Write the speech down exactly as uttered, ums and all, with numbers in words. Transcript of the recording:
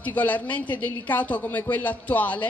Particolarmente delicato come quello attuale.